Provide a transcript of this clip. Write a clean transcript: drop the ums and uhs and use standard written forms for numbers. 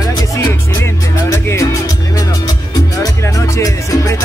Verdad que sí, excelente, la verdad que tremendo. La verdad que la noche se presta.